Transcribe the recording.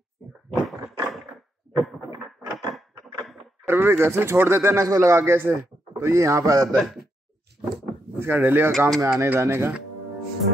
घर से छोड़ देते हैं ना इसको लगा के ऐसे, तो ये यहाँ पे आ जाता है। इसका डेली का काम है आने जाने का।